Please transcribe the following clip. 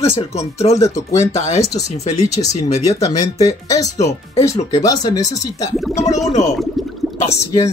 El control de tu cuenta a estos infelices inmediatamente, esto es lo que vas a necesitar. Número 1. Paciencia.